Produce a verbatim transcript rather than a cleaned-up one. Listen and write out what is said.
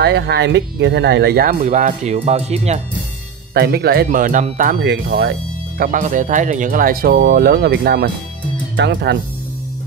Hai mic như thế này là giá mười ba triệu bao ship nha. Tay mic là ét em năm tám huyền thoại. Các bác có thể thấy được những cái live show lớn ở Việt Nam mình. Trấn Thành.